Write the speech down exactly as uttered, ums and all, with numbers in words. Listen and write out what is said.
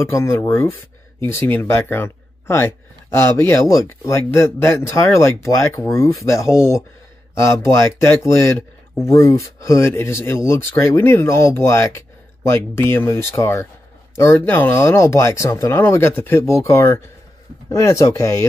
Look on the roof. You can see me in the background. Hi. Uh, but yeah, look, like that, that entire like black roof, that whole uh, black deck lid, roof, hood, it just, it looks great. We need an all black like B M Moose car. Or no, no, an all black something. I know we got the Pitbull car. I mean, that's okay.